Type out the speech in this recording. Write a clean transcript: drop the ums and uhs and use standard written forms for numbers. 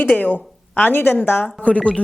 돼요. 아니 된다. 그리고.